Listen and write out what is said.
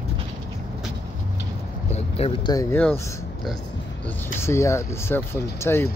But everything else that you see out except for the table.